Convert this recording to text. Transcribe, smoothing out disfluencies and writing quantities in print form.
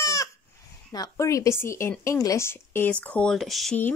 Now, Uri Bisi in English is called Sheem.